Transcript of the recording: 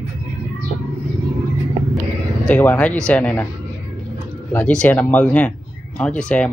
Thì các bạn thấy chiếc xe này nè là chiếc xe 50 ha. Nó chiếc xe.